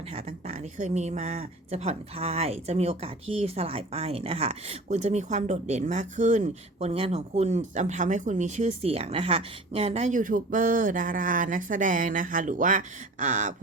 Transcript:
ญหาต่างๆ ที่เคยมีมาจะผ่อนคลาย จะมีโอกาสที่สลายไปนะคะ คุณจะมีความโดดเด่นมากขึ้น ผลงานของคุณจะทำให้คุณมีชื่อเสียงนะคะ งานด้านยูทูบเบอร์ดารา นักแสดงนะคะ หรือว่า